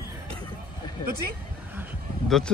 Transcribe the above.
どっち？どっち？